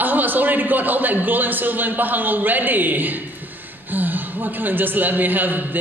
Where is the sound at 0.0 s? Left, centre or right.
Right.